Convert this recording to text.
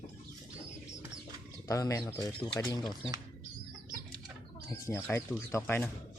Tus taub me no tau tu qaib dib nkaus xwb. Tsis nyiam qaib tu tsis tau qaib na.